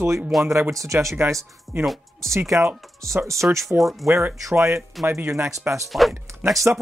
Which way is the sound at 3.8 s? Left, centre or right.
Centre.